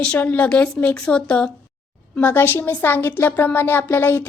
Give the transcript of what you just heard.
मिश्रण लगेच मिक्स होतं. मगाशी मी सांगितल्याप्रमाणे आपल्याला इथे.